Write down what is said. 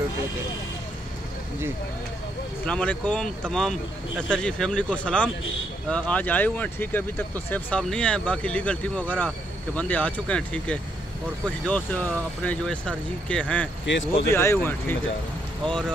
ठीक है जी। अस्सलाम वालेकुम, तमाम SRG family को सलाम। आज आए हुए हैं, ठीक है। अभी तक तो सैफ साहब नहीं आए, बाकी लीगल टीम वगैरह के बंदे आ चुके हैं, ठीक है। और कुछ दोस्त अपने जो SRG के हैं वो भी आए हुए हैं, ठीक है। और।